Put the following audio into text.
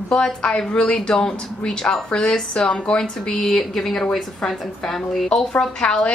But I really don't reach out for this, so I'm going to be giving it away to friends and family. Ofra palette.